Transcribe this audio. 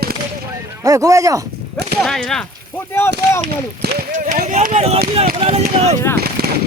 အေးကိုပဲကြော ဟိုတရားတော့အောင်လို့။